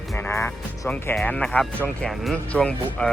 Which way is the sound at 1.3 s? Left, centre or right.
Centre.